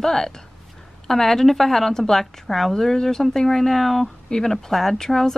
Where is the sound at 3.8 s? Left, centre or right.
Centre.